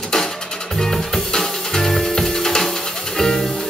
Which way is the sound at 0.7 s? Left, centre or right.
Centre.